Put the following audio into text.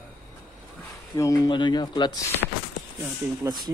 Yung ano niya, clutch. Yan, ito yung clutch niya.